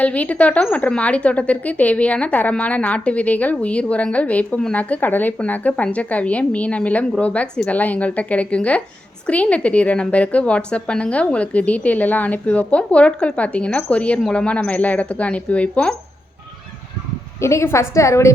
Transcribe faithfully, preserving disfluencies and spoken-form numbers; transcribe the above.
வீட்டு தோட்டம் மற்றும் மாடி தோட்டத்திற்கு தேவையான தரமான நாட்டு விதைகள், உயிர் உரங்கள், வேப்ப புண்ணாக்கு, கடலை புண்ணாக்கு, பஞ்சகவ்யம், மீன் அமிலம், க்ரோபேக்ஸ் இதெல்லாம் எங்கள்கிட்ட கிடைக்குங்க. ஸ்க்ரீனில் தெரிகிற நம்பருக்கு வாட்ஸ்அப் பண்ணுங்கள். உங்களுக்கு டீட்டெயில் எல்லாம் அனுப்பி வைப்போம். பொருட்கள் பார்த்தீங்கன்னா கொரியர் மூலமாக நம்ம எல்லா இடத்துக்கும் அனுப்பி வைப்போம். இன்றைக்கி ஃபஸ்ட்டு அறுவடை.